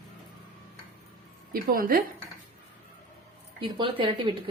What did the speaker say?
இப்போ வந்து இது போல திரட்டி விட்டுக்கு.